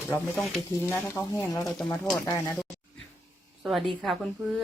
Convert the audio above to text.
เราไม่ต้องไปทิ้งนะ ถ้าเขาแห้งแล้วเราจะมาทอดได้นะทุก สวัสดีค่ะเพื่